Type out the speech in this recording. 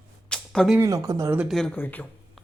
தனிமையில் உட்காந்து அழுதுகிட்டே இருக்க வைக்கும்.